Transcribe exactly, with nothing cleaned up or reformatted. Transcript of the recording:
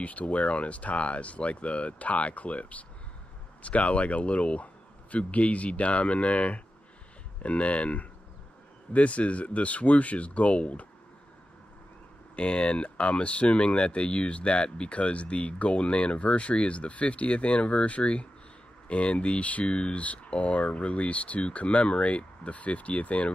Used to wear on his ties, like the tie clips. It's got like a little Fugazi diamond there. And then this is, the swoosh is gold. And I'm assuming that they used that because the golden anniversary is the fiftieth anniversary, and these shoes are released to commemorate the fiftieth anniversary.